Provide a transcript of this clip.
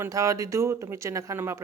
પણ થવા દીધું. તો મિક્સરના ખાનામાં આપણે.